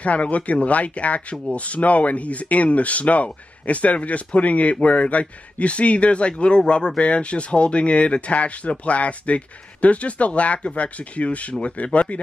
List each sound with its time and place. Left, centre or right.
0.0 s speech: left